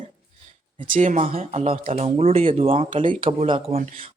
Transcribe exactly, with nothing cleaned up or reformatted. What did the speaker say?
நிச்சயமாக அல்லாஹ் தாலா உங்களுடைய துஆக்களை கபூலாக்குவான்.